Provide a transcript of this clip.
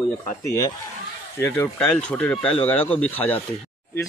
ये खाती है। ये रेप्टाइल, छोटे रेप्टाइल वगैरह को भी खा जाती है। इस।